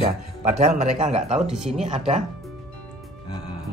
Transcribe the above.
Padahal mereka nggak tahu di sini ada.